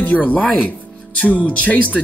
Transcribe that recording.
Your life, to chase the